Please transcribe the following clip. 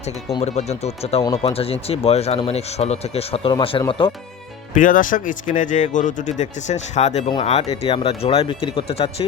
থেকে কোমরে পর্যন্ত উচ্চতা 49 ইঞ্চি, বয়স আনুমানিক 16 থেকে 17 মাসের মতো। প্রিয় দর্শক, স্ক্রিনে যে গরু দুটি দেখতেছেন 7 এবং 8, এটি আমরা জোড়ায় বিক্রি করতে চাচ্ছি।